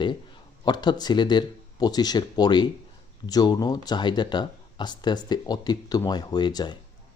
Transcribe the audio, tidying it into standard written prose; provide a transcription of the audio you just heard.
অর্থাৎ ছেলেদের 25-এর পরেই যৌন চাহিদাটা আস্তে আস্তে অতৃপ্তময় হয়ে যায়।